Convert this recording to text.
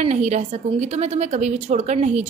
नहीं रह सकूंगी, तो मैं तुम्हें कभी भी छोड़कर नहीं।